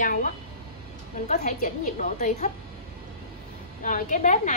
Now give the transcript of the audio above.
Dầu á, mình có thể chỉnh nhiệt độ tùy thích. Rồi cái bếp này.